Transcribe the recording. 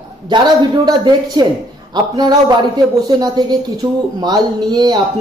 যারা ভিডিওটা দেখছেন আপনারাও বাড়িতে বসে না থেকে কিছু মাল নিয়ে।